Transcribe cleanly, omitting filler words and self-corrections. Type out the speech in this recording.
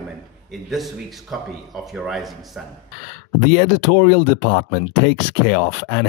In this week's copy of Your Rising Sun. The editorial department takes care of and